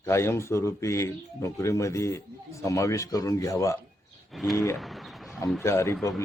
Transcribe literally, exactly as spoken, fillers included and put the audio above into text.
कायमस्वरूपी नोकरीमध्ये समावेश करून घ्यावा ही आमच्या रिपब्लिक.